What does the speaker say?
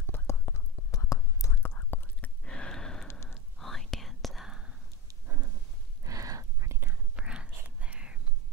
Pluck, pluck, pluck, pluck, pluck, pluck, pluck. Oh, I can't, running out of breath there.